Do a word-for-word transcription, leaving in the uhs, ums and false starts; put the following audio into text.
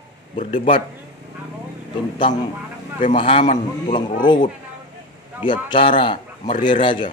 Berdebat tentang pemahaman tulang rorobot di acara Marria Raja.